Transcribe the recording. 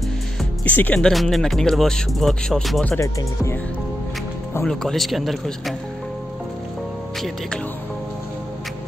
इसी के अंदर हमने मैकेनिकल वर्कशॉप्स बहुत सारे अटेंड किए हैं। हम लोग कॉलेज के अंदर घुस रहे हैं, ये देख लो।